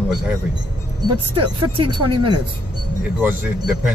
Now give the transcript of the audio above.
Was heavy. But still, 15, 20 minutes. It depends.